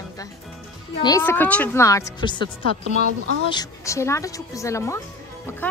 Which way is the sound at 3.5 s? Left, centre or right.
Centre.